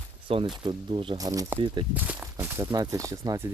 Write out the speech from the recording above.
Сонечко дуже гарно світить. Там 15-16.